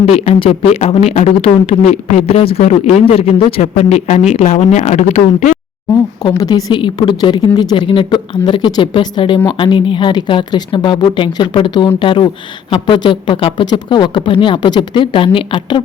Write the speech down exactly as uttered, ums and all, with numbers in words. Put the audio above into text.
అని చెప్పి అవని అడుగుతూ ఉంటుంది. పెద్దిరాజు గారు, ఏం జరిగిందో చెప్పండి అని లావణ్య అడుగుతూ ఉంటే, కొంపతీసి ఇప్పుడు జరిగింది జరిగినట్టు అందరికీ చెప్పేస్తాడేమో అని నిహారిక, కృష్ణబాబు టెన్షన్ పడుతూ ఉంటారు. అప్పచెప్పక అప్పచెప్పక ఒక పని అప్పచెప్తే దాన్ని అట్టర్.